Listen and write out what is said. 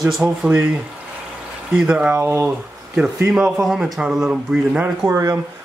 Just hopefully either I'll get a female for him and try to let him breed in that aquarium,